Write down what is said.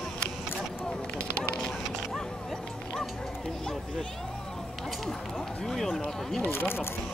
14の後2の裏かと。